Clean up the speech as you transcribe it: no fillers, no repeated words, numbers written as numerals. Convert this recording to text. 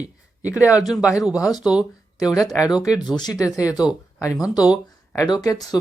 इकडे अर्जुन बाहेर उभा असतो. तेवढ्यात ॲडव्होकेट जोशी तेथे येतो आणि म्हणतो, ॲडव्होकेट.